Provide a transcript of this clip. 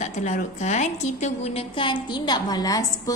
Tak terlarutkan, kita gunakan tindak balas.